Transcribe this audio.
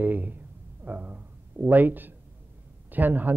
A late 1000.